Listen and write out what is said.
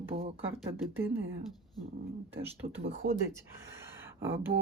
Бо карта дитини теж тут виходить. Бо